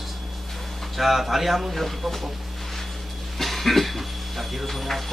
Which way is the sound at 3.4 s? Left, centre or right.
Centre.